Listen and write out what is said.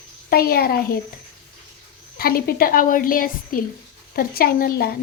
तयार आहेत. थालीपीठं आवडली असतील तर चॅनलला.